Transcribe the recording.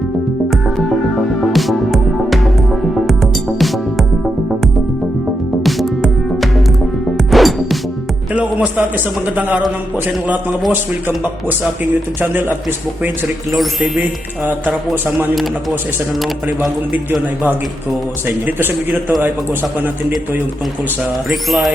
Hello, kumusta? At isang magandang araw naman po sa inyong lahat, mga boss. Welcome back po sa aking YouTube channel at Facebook page, Rick Lord TV. Tara po, samahan niyo muna ako sa isa na namang panibagong video na ibahagi ko sa inyo. Dito sa video na to ay pag-usapan natin dito yung tungkol sa brake light.